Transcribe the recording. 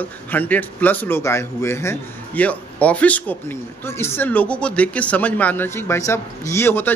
100 plus लोग आए हुए हैं ये ऑफिस को ओपनिंग में, तो इससे लोगों को देख के समझ में आना चाहिए भाई साहब ये होता है।